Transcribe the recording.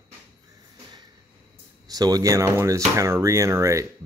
So again, I want to just kind of reiterate.